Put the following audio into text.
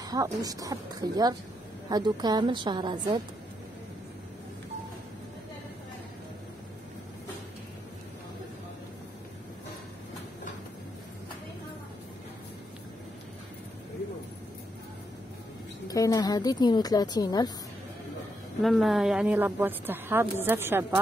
واش تحب تخير. هادو كامل شهرزاد. كاينه هادي 32,000، même يعني la boîte تاعها بزاف شابه.